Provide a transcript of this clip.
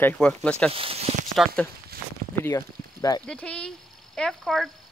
Okay, well, let's go. Start the video back. The TF card.